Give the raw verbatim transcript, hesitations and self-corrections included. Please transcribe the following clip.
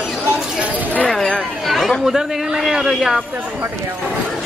ले यार, हम उधर देखने लगे और ये आपका तो हट गया।